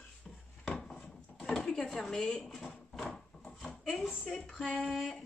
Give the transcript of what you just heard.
Plus qu'à fermer. Et c'est prêt.